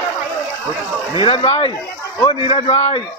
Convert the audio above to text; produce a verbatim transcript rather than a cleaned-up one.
नीरज भाई, ओ नीरज भाई।